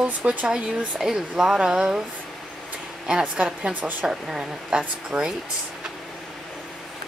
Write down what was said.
Which I use a lot of. And it's got a pencil sharpener in it. That's great.